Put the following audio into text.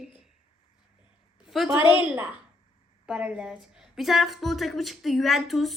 Futbol. Barella. Barella, evet. Bir tane futbol takımı çıktı, Juventus.